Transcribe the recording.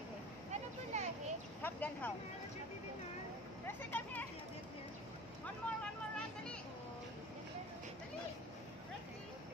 Ano to lahi? Afghan Hound. Resi, come here. One more round, dali. Dali. Resi.